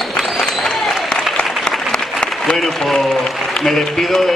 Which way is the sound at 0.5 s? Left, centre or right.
Centre.